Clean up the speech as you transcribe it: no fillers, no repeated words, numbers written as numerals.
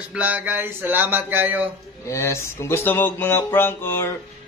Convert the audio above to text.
Vlog, guys. Salamat kayo. Yes, kung gusto mo og mga prank or